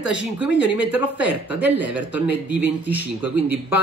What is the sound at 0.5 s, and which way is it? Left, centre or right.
Speech, centre.